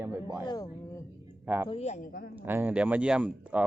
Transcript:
ยมบ่อยๆครับ ทุเรียนอย่างก็ เดี๋ยวมาเยี่ยม